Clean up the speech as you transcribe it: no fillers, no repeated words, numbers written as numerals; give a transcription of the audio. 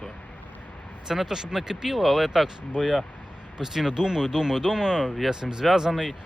Це не то, щоб накипіло, але так, бо я постійно думаю, думаю, думаю, я з цим зв'язаний.